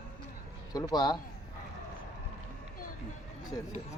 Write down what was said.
சொல்லுப்பா. சரி சரி.